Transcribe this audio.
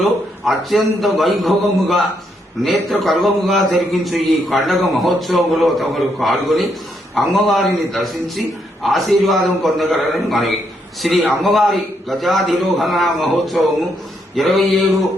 అత్యంత వైభవముగా నేత్ర కర్వముగా జరిగించు ఈ పండగ మహోత్సవములో తమరు పాల్గొని అమ్మవారిని దర్శించి ఆశీర్వాదం పొందగలరని మనవి. శ్రీ అమ్మవారి గజాధిరోహణ మహోత్సవము 27.